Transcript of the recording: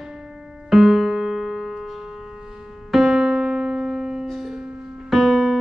(no speech)